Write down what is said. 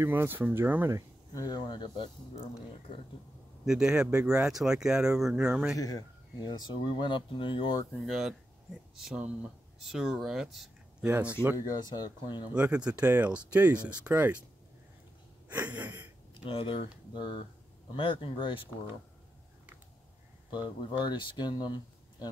Few months from Germany. Yeah, when I got back from Germany, I cracked it. Did they have big rats like that over in Germany? Yeah, so we went up to New York and got some sewer rats. Yes, look. Show you guys how to clean them. Look at the tails. Jesus Christ. Yeah. No, they're American gray squirrel. But we've already skinned them.